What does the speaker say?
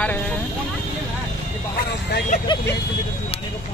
रहे हैं।